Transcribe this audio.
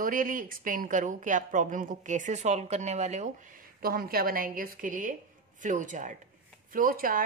Pictorially explain करो कि आप प्रॉब्लम को कैसे सॉल्व करने वाले हो, तो हम क्या बनाएंगे उसके लिए? Flow chart. Flow chart.